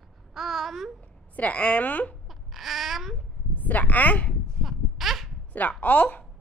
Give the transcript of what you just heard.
អម ស្រៈអាំ អាំ ស្រៈអាស្រៈអូ។